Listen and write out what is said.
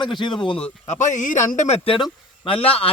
കൃഷി ചെയ്ത് പോകുന്നത്. അപ്പൊ ഈ രണ്ട് മെത്തേഡും നല്ല.